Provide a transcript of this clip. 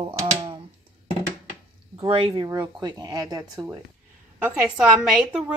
Gravy real quick and add that to it. Okay, so I made the